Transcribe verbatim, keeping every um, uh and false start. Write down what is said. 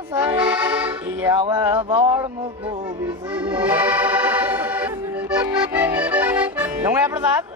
E ela dorme com o vizinho. Não é verdade?